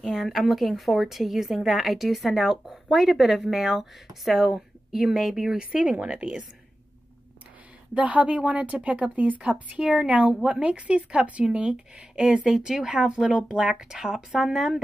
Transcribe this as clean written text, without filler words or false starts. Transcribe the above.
And I'm looking forward to using that. I do send out quite a bit of mail, so you may be receiving one of these. The hubby wanted to pick up these cups here. Now, what makes these cups unique is they do have little black tops on them.